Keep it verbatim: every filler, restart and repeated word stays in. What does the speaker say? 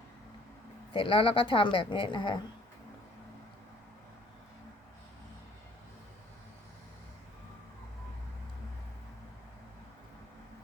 เสร็จแล้วเราก็ทำแบบนี้นะคะ